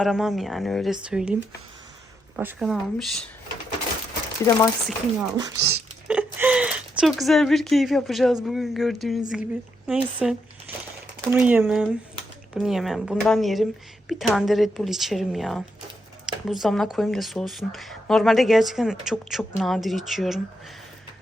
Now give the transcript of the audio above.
Aramam yani, öyle söyleyeyim. Başka ne almış? Bir de Maxi King almış. Çok güzel bir keyif yapacağız bugün gördüğünüz gibi. Neyse. Bunu yemem. Bunu yemem. Bundan yerim. Bir tane de Red Bull içerim ya. Buzdolabına koyayım da soğusun. Normalde gerçekten çok çok nadir içiyorum.